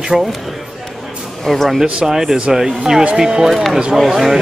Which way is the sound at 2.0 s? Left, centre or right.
Centre.